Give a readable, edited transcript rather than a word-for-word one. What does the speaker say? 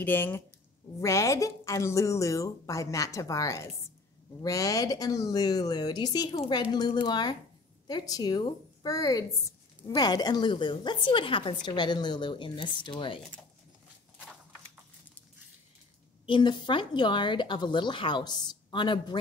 Reading Red and Lulu by Matt Tavares. Red and Lulu. Do you see who Red and Lulu are? They're two birds. Red and Lulu. Let's see what happens to Red and Lulu in this story. In the front yard of a little house on a